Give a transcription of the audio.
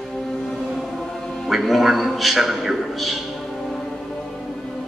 We mourn seven heroes.